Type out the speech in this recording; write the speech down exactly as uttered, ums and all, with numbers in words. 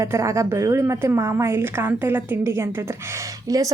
ಹೇಳ್ತಾರೆ. ಆಗ ಬೆಳ್ಳುಳ್ಳಿ ಮತ್ತು ಮಾಮ ಎಲ್ಲಿ ಕಾಣ್ತಾ ಇಲ್ಲ ತಿಂಡಿಗೆ ಅಂತ ಹೇಳ್ತಾರೆ. ಇಲ್ಲೇ.